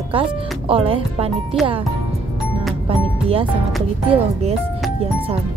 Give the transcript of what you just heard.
Berkas oleh panitia. Nah, panitia sangat teliti loh guys, jangan sampai.